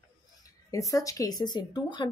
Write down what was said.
In such cases, in 200